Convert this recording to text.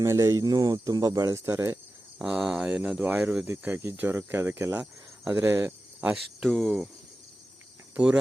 ಆಮೇಲೆ ಇನ್ನೂ ತುಂಬ ಬಳಸ್ತಾರೆ, ಏನದು ಆಯುರ್ವೇದಿಕ್ಕಾಗಿ ಜ್ವರಕ್ಕೆ ಅದಕ್ಕೆಲ್ಲ. ಆದರೆ ಅಷ್ಟು ಪೂರ.